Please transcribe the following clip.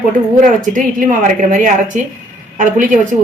போட்டு ஊற வச்சுட்டு இட்லி மாவு அரைக்கிற மாதிரி அரைச்சி அதை புளிக்க வச்சு.